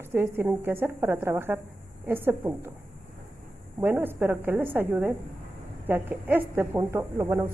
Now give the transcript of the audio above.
Ustedes tienen que hacer para trabajar este punto. Bueno, espero que les ayude, ya que este punto lo van a usar.